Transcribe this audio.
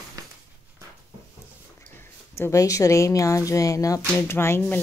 तो भाई शुरेम यहाँ जो है ना अपने ड्राइंग में।